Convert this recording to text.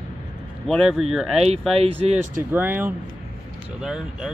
Whatever your A phase is to ground. So there's